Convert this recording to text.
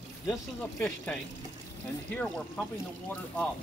This is a fish tank, and here we're pumping the water up.